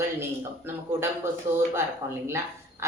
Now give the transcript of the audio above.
நீங்கும். நமக்கு உடம்பு சோர்வாக இருக்கும் இல்லைங்களா?